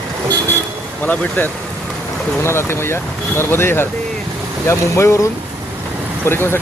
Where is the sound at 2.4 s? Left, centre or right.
Left.